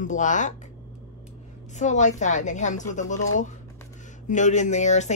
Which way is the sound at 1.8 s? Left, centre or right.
Left.